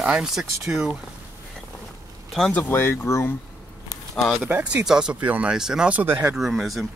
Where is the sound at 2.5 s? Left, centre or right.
Left.